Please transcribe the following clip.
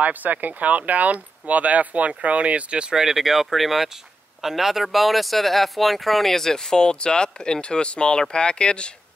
5-second countdown while the F1 chrony is just ready to go pretty much. Another bonus of the F1 chrony is it folds up into a smaller package.